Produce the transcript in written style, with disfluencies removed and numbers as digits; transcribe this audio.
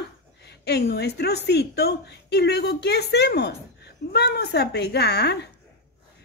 En nuestro osito y luego, ¿qué hacemos? Vamos a pegar.